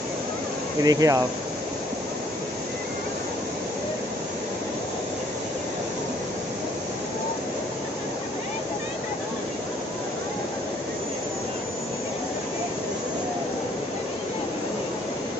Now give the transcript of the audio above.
ये देखिए आप।